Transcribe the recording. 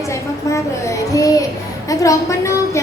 ใจมาก ๆ เลยที่นักร้องบ้านนอกอย่าง